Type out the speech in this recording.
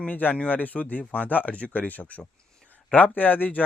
જાન્યુઆરી સુધી વાંધા અરજી કરી શકશો. ડ્રાફ્ટ યાદી.